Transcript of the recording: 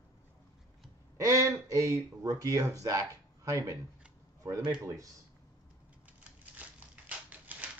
And a rookie of Zach Hyman for the Maple Leafs.